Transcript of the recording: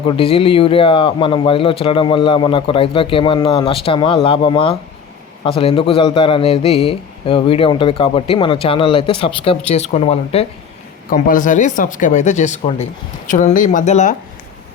Diesel urea మనం వరిలో చల్లడం వల్ల మనకు రైతులకు ఏమన్నా నష్టమా లాభమా, అసలు ఎందుకు చల్లుతారు అనేది వీడియో ఉంటుంది. కాబట్టి మన ఛానల్ అయితే సబ్స్క్రైబ్ చేసుకునే వాళ్ళు ఉంటే కంపల్సరీ సబ్స్క్రైబ్ అయితే చేసుకోండి. చూడండి, ఈ మధ్యలో.